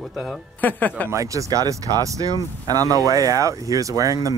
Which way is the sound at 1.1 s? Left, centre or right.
Right.